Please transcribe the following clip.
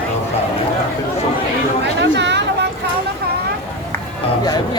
เรากล่าวว่าเป็นสุข ไปแล้วนะระวังเขานะคะ ความสุข